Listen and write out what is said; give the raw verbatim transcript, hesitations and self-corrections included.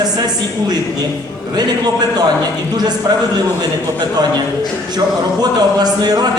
Сесії у липні виникло питання, і дуже справедливо виникло питання, що робота обласної ради.